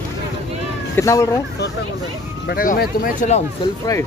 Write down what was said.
कितना बोल रहे हैं? 100 रुपये बोल रहे हैं। बैठेगा। तुम्हें चलाओ सेल्फ राइड।